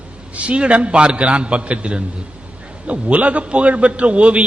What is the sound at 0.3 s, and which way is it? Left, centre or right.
A man's voice, right.